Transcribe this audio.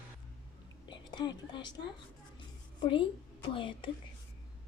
Evet arkadaşlar. Burayı boyadık.